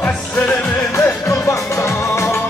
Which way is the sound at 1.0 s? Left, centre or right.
Left.